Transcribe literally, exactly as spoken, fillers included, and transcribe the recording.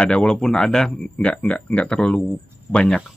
Ada, walaupun ada nggak nggak nggak terlalu banyak.